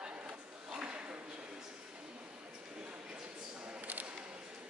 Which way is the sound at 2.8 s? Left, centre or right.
Right.